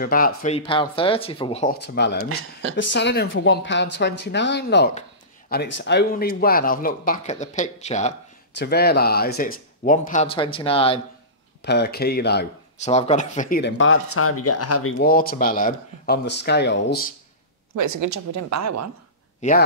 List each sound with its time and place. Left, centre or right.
0.0 s speech: left
1.8 s speech: left
11.6 s speech: left
15.0 s speech: left
17.7 s a woman's voice: right
19.4 s speech: left